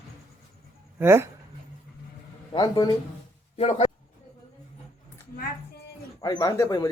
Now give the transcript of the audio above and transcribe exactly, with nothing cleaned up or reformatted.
હે, વાંધો નહીં, કેળો ખાઈ. પાણી બાંધે પછી.